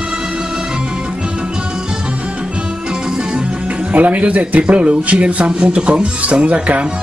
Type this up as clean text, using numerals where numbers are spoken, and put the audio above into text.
Hola amigos de www.shigerusan.com, estamos acá.